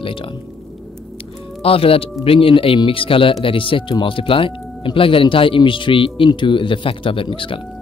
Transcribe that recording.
Later on. After that, bring in a mix color that is set to multiply and plug that entire image tree into the factor of that mix color.